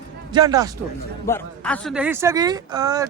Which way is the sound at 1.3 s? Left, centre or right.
Centre.